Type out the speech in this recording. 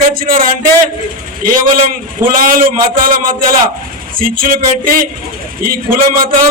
వచ్చినారంటే కేవలం కులాలు మతాల మధ్యలో చిచ్చులు పెట్టి ఈ కుల మతాల.